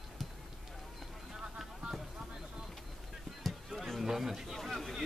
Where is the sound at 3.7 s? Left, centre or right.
Centre.